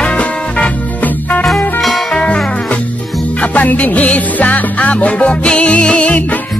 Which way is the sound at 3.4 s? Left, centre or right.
Left.